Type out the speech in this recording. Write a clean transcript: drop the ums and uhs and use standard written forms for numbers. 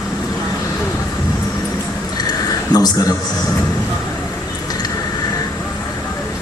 നമസ്കാരം.